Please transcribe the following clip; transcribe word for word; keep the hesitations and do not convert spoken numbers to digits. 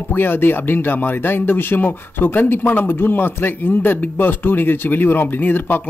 புகையாது அப்படின்ற மாதிரி தான் இந்த விஷயமும். ஸோ கண்டிப்பாக நம்ம ஜூன் மாதத்தில் இந்த Bigg Boss two நிகழ்ச்சி வெளிவரும் அப்படின்னு எதிர்பார்க்கலாம்.